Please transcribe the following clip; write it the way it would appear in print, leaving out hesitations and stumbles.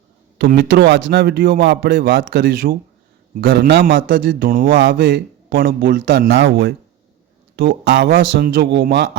તો મિત્રો, આજના વિડીયોમાં આપણે વાત કરીશું, ઘરના માતાજી ધૂણવા આવે પણ બોલતા ના હોય તો આવા સંજોગોમાં.